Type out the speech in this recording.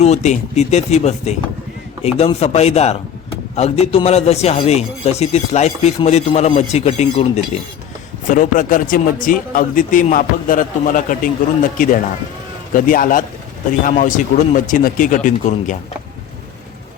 होते तिथेच ही बसते. एकदम सफाईदार, अगदी तुम्हाला जसे हवे तशी ती स्लाइस पीसमध्ये तुम्हाला मच्छी कटिंग करून देते. सर्व प्रकारचे मच्छी अगदी ती माफक दरात तुम्हाला कटिंग करून नक्की देणार. कधी आलात तर ह्या मावशीकडून मच्छी नक्की कटिंग करून घ्या.